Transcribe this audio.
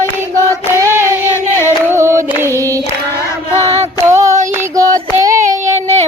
ગોતે એને રુદિયામાં, કોઈ ગોતે એને.